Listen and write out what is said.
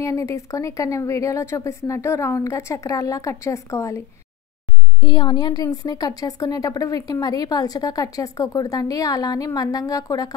ఆనియన్ని తీసుకొని ఇక్కడ నేను వీడియోలో చూపిస్తున్నట్టు రౌండ్గా చక్రాల్లా కట్ చేసుకోవాలి. ఈ ఆనియన్ రింగ్స్ని కట్ చేసుకునేటప్పుడు వీటిని మరీ పలుచగా కట్ చేసుకోకూడదండి, అలానే మందంగా కూడా.